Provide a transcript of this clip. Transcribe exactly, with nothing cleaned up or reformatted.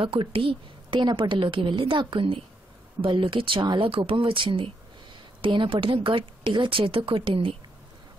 కుట్టి తేనెపట్టులోకి వెళ్ళి దాక్కుంది. బల్లుకి చాలా కోపం వచ్చింది. తేనెపట్టును గట్టిగా చేత్తో కొట్టింది.